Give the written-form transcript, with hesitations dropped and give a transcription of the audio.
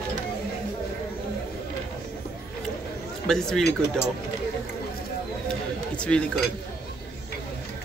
But it's really good though. It's really good.